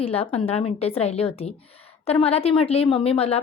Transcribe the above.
तिला 15 मिनटेच राहिली होती. तर मला ती म्हटली, मम्मी मला.